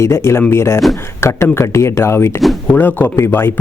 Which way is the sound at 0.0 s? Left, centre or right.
Left.